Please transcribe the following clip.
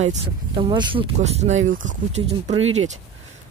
Там маршрутку остановил какую-то, идем проверять.